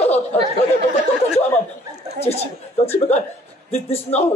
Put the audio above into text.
Don't touch my mom. Don't touch my. This is not.